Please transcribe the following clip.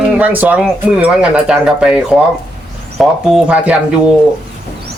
วังสองมือวังงันอาจารย์ก็ไปขอปูพาแทนอยู่